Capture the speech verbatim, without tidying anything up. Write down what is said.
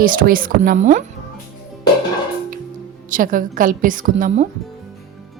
Paste వేసుకున్నాము. చక్కగా కలిపేసుకుందాము.